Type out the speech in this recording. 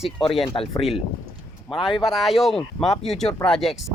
Oriental Frill. Marami pa tayong mga future projects.